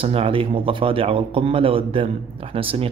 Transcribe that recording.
عليهم الضفادع والقمل والدم، إحنا نسميه.